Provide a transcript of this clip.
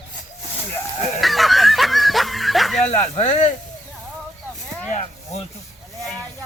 લે લાલભાઈ. લે, હું.